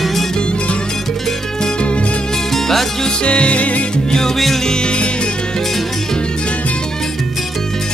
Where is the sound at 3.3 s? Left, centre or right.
Left.